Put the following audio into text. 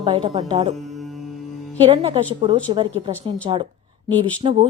బయటపడ్డాడు. హిరణ్యకశిపుడు చివరికి ప్రశ్నించాడు, నీ విష్ణువు